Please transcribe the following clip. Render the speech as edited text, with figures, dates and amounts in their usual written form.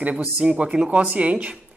Escrevo 5 aqui no quociente.